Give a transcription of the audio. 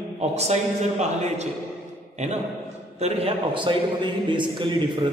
Oxide जर पाहिले याचे, है ना, तर ह्या ऑक्साईडमध्येही बेसिकली डिफरन्स.